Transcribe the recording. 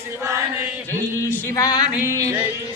Jai Shivani.